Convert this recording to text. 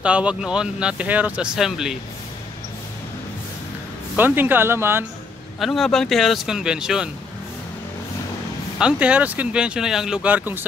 Tawag noon na Tejeros Assembly. Konting kaalaman, ano nga ba ang Tejeros Convention? Ang Tejeros Convention ay ang lugar kung